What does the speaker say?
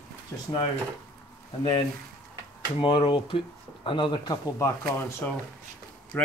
just now, and then tomorrow we'll put another couple back on. So.